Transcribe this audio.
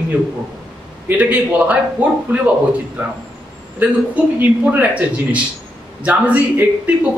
বিনিয়োগ করব। এটাকেই বলা হয় পোর্টফোলিও বা বৈচিত্র্যায়ন। এটা কিন্তু খুব ইম্পর্টেন্ট একটা জিনিস যে আমি যদি একটি।